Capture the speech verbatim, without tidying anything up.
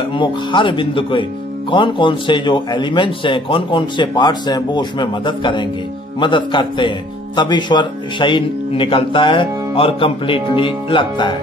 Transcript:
मुखारबिंद के कौन कौन से जो एलिमेंट्स हैं, कौन कौन से पार्ट्स हैं, वो उसमें मदद करेंगे, मदद करते हैं, तभी स्वर सही निकलता है और कंप्लीटली लगता है।